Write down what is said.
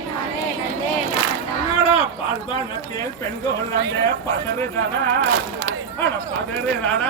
என்னடா பால்பானத்தில் பெண்கள் அந்த பதறுதடா, அட பதறுதடா.